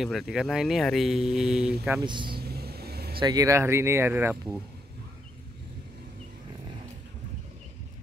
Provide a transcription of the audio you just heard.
Berarti karena ini hari Kamis. Saya kira hari ini hari Rabu.